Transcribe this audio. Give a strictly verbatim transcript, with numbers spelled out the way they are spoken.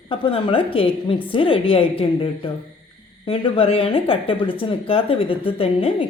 അപ്പോൾ നമ്മൾ cake mix ready ആയിട്ടുണ്ട് കേട്ടോ. വീണ്ടും പറയാണ്, കട്ട പിടിച്ച് നിൽക്കാത്ത വിധത്തിൽ തന്നെ.